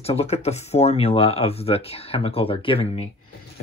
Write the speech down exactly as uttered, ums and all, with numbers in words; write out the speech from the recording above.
To look at the formula of the chemical they're giving me.